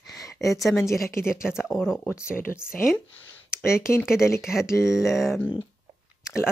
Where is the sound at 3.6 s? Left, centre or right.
Left.